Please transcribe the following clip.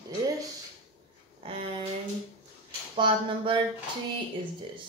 This, and path number 3 is this.